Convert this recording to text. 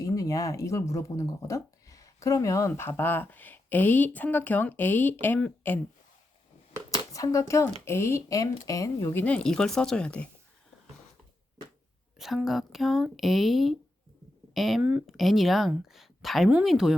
있느냐 이걸 물어보는 거거든. 그러면 봐봐. A 삼각형 AMN, 삼각형 AMN 여기는 이걸 써줘야 돼. 삼각형 AMN이랑 닮음인 도형.